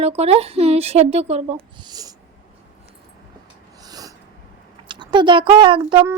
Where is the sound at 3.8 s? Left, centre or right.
Centre.